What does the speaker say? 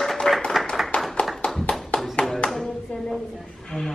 Felicidades. Excelente.